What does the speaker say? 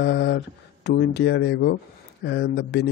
20 year ago, and the.